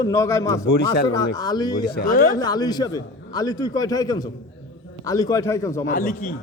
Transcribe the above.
নগায় মাছ। মাছের বরিশাল অনেক, বরিশাল। আলি আগে আলি হিসাবে আলি তুই কয়টায় কেনছো? আলি কয়টায় কেনছো? আমার আলি কি?